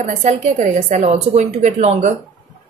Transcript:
करना है? सेल क्या करेगा? Cell also going to get longer.